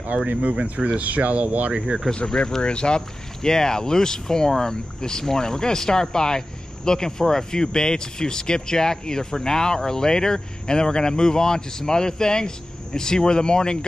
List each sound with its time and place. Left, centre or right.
0.3 s speech: right
1.0 s speech: right
1.7 s speech: right
2.2 s speech: left
3.4 s speech: centre